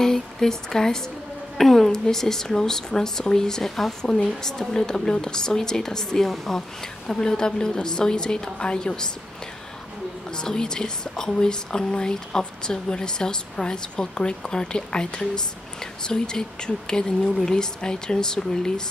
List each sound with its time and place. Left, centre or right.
0.0 s speech: centre
10.3 s speech: centre